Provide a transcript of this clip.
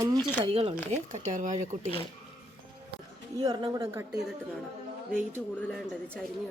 5 തൈകളുണ്ട് കറ്റാർവാഴ കുട്ടികൾ. ഈ ഒരെണ്ണം കൂടെ കട്ട് ചെയ്തിട്ട് കാണാം. വെയിറ്റ് കൂടുതലായതുകൊണ്ട് ഇത് ചരിഞ്ഞ്.